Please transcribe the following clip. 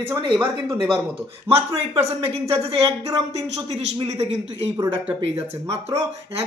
মানে এবার কিন্তু নেবার মতো। মাত্র 8% মেকিং চার্জেসে 1 গ্রাম 330 মিলিতে কিন্তু এই প্রোডাক্টটা পেয়ে যাচ্ছেন। মাত্র 1।